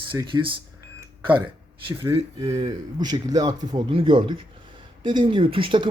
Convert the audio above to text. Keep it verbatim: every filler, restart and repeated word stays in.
sekiz kare. Şifre e, bu şekilde aktif olduğunu gördük. Dediğim gibi tuş takımı.